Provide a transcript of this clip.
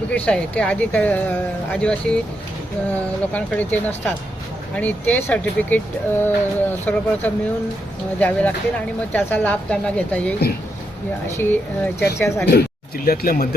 Certificates आहे ते आदिवासी लोकांकडे ते नसतात आणि ते सर्टिफिकेट सर्वप्रथम मिळून द्यावे लागतील आणि मग त्याचा लाभ त्यांना घेता येईल, अशी चर्चा झाली. जिल्ह्यातल्या मध्य.